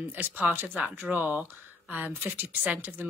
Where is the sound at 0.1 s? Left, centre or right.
Right.